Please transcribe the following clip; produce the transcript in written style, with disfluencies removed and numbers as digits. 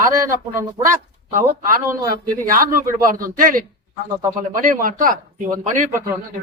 ನಾರಾಯಣಪ್ಪನನ್ನು ಕೂಡ ತಾವು ಕಾನೂನು ವ್ಯಾಪ್ತಿಯಲ್ಲಿ ಯಾರನ್ನೂ ಬಿಡಬಾರ್ದು ಅಂತೇಳಿ ನಾನು ತಮ್ಮಲ್ಲಿ ಮನವಿ ಮಾಡ್ತಾ ಈ ಒಂದು ಮನವಿ ಪತ್ರವನ್ನು.